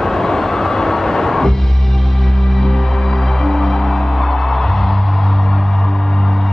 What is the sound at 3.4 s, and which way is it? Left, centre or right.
Music, centre.